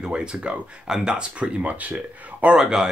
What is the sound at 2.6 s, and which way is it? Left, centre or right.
Speech, centre.